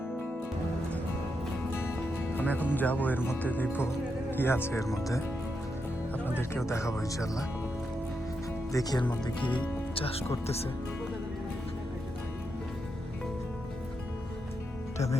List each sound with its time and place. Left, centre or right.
1.8 s music: left
2.4 s speech: left
4.8 s speech: left
6.5 s speech: left
8.7 s speech: left